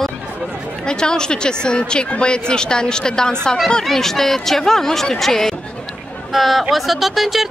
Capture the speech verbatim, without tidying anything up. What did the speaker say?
Aici nu știu ce sunt cei cu băieții ăștia, niște dansatori, niște ceva, nu știu ce e. Uh, o să tot încerc.